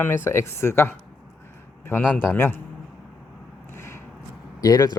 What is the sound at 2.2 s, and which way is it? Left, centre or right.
Speech, left.